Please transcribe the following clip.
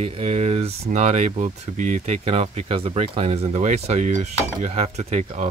Is not able to be taken off because the brake line is in the way, so you have to take off.